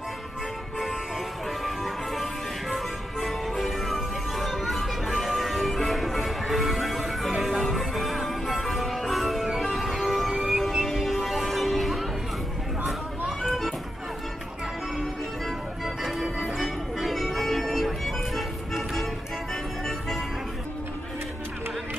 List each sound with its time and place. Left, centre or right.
1.6 s music: centre
13.4 s music: centre
15.4 s organ: centre
16.5 s music: centre